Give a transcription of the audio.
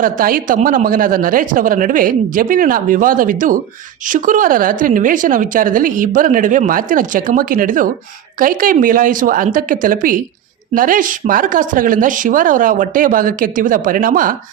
ತಾಯಿ ತಮ್ಮನ ಮಗನಾದ ನರೇಶ್ ರವರ ನಡುವೆ ಜಮೀನಿನ ವಿವಾದವಿದ್ದು, ಶುಕ್ರವಾರ ರಾತ್ರಿ ನಿವೇಶನ ವಿಚಾರದಲ್ಲಿ ಇಬ್ಬರ ನಡುವೆ ಮಾತಿನ ಚಕಮಕಿ ನಡೆದು ಕೈಕೈ ಮೇಲಾಯಿಸುವ ಹಂತಕ್ಕೆ ತಲುಪಿ ನರೇಶ್ ಮಾರಕಾಸ್ತ್ರಗಳಿಂದ ಶಿವರವರ ಹೊಟ್ಟೆಯ ಭಾಗಕ್ಕೆ ತಿವಿದ ಪರಿಣಾಮ.